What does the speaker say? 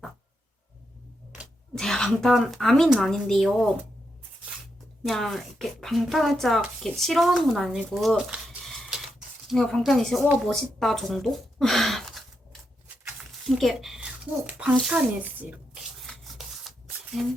제가 방탄 아미는 아닌데요. 그냥 이렇게 방탄 살짝 이렇게 싫어하는 건 아니고 그냥 방탄 있으면 와 멋있다 정도? 이렇게 방탄 일지 이렇게.